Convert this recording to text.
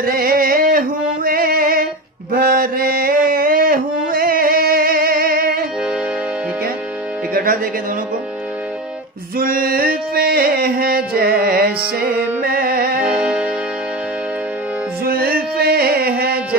भरे हुए भरे हुए, ठीक है, इकट्ठा देके दोनों को। जुल्फे हैं जैसे मैं, जुल्फे हैं।